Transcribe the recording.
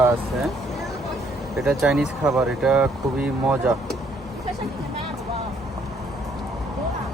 আছে, এটা চাইনিজ খাবার, এটা খুবই মজা।